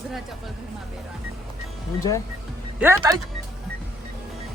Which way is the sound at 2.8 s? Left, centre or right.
Centre.